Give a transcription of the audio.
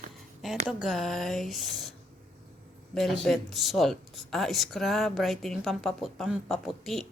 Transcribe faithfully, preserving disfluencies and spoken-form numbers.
Eto guys. Velvet salt. Ah, scrub, brightening, pampapu pampaputi.